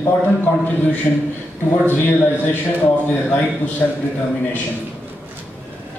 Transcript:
Important contribution towards realization of their right to self-determination.